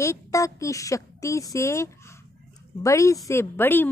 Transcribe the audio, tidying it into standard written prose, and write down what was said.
एकता की शक्ति से बड़ी से बड़ी।